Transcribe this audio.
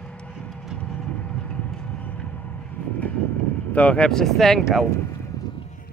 Trochę przystękał.